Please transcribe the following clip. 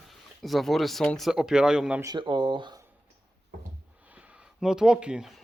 Zawory ssące opierają nam się o no tłoki.